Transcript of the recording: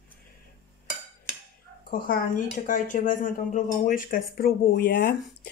Kochani, czekajcie, wezmę tą drugą łyżkę, spróbuję.